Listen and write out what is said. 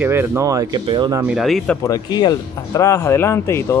Que ver, ¿no? Hay que pegar una miradita por aquí, atrás, adelante y todo.